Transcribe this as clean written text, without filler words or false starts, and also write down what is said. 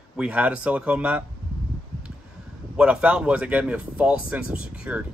We had a silicone mat. What I found was it gave me a false sense of security.